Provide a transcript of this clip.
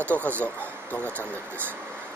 佐藤和夫動画チャンネルです。